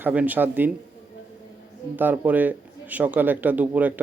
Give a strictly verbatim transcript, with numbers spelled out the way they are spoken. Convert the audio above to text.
খাবেন সাত দিন। তারপরে সকালে একটা, দুপুর একটা।